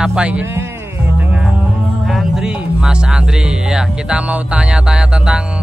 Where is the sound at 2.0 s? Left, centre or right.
Centre.